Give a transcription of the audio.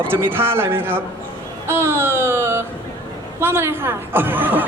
จะมีท่าอะไรไหมครับ เออว่ามาเลยค่ะ